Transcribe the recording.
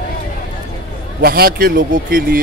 वहाँ के लोगों के लिए।